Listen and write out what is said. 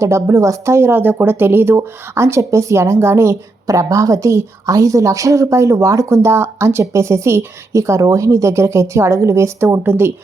డబ్బులు వస్తాయో రాదో కూడా తెలియదు అని చెప్పేసి అనగానే ప్రభావతి 5 లక్షల రూపాయలు వాడుకుందా అని చెప్పేసేసి ఇక రోహిణి దగ్గరకైతే అడుగులు వేస్తూ ఉంటుంది.